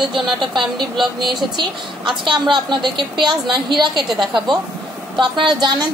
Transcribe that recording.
জন্য একটা family blog নিয়ে এসেছি। আজকে আমরা আপনাদেরকে পেঁয়াজ না হীরা কেটে দেখাবো। তো আপনারা জানেন।